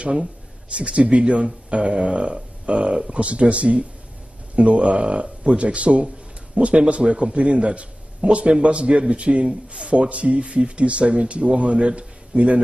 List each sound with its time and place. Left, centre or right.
0.7 s speech: right